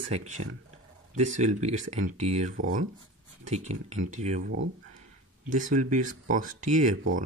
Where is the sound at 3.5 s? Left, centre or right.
Centre.